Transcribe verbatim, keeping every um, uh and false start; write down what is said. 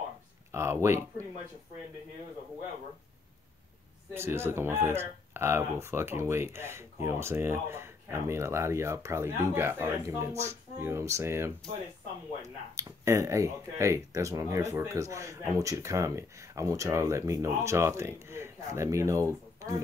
I'll wait. Pretty much a friend of his or whoever. See this look on my face? I will fucking wait. You know what I'm saying? I mean, a lot of y'all probably do got arguments. You know what I'm saying? But it's somewhat not. And hey, okay. Hey, that's what I'm here for, because I want you to comment. I want y'all to let me know what y'all think. Let me know, you